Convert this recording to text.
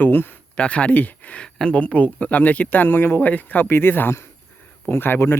สูงราคาดีนั้นผมปลูกลำไยคิดตันมันยังบอกไว้เข้าปีที่3ผมขายผล